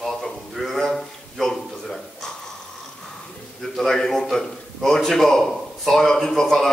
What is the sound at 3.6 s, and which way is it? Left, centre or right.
A man's voice, centre.